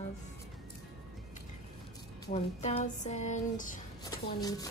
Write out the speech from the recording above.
1,000, 20.